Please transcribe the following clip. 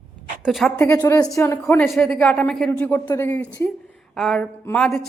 তো ছাদ থেকে চলে এসেছি অনেকক্ষণ, এসে এদিকে আটা মেখে রুটি করতে লেগে গেছি। আর মা দিচ্ছে।